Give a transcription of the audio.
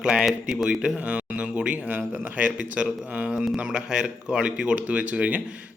Clarity പോയിട്ട് ഒന്നും കൂടി ഹയർ പിക്ചർ, നമ്മുടെ ഹയർ ക്വാളിറ്റി കൊടുത്തു വെച്ച് കഴിഞ്ഞാൽ.